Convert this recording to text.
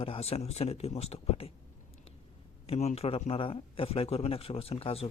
হাসান হোসেনের দুই মস্তক ফাটে। এই মন্ত্রটা আপনারা অ্যাপ্লাই করবেন, 100% কাজ হবে।